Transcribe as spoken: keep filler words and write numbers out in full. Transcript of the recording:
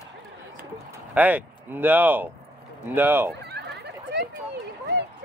Hey, no. No.